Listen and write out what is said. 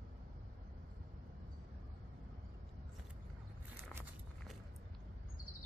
(no speech)